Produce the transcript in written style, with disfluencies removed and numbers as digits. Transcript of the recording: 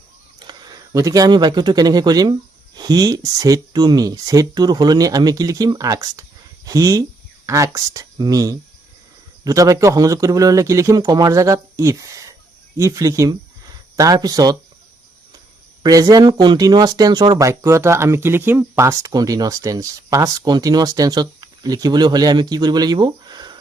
গতিকে আমি বাক্যটো কেনেকৈ কৰিম? He said to me, said tour সলনি আমি কি লিখিম? আক্সড। He asked me. দুটা বাক্য সংযোগ কৰিবলৈ হ'লে কি লিখিম? কমাৰ জেগাত if, if লিখিম। তাৰপিছত প্ৰেজেণ্ট কণ্টিনিউৱাছ টেন্সৰ বাক্য এটা আমি কি লিখিম? Past continuous tense. Past continuous টেন্সত লিখিবলৈ হ'লে আমি কি কৰিব লাগিব?